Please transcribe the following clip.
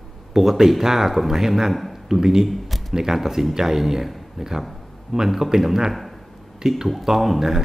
ปกติถ้ากฎหมายให้อำนาจดุลพินิจในการตัดสินใจเนี่ยนะครับมันก็เป็นอำนาจ ที่ถูกต้องนะฮะ